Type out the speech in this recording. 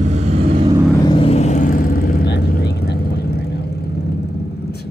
Imagine being in that plane right now.